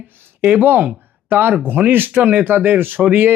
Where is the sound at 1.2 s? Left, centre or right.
Right.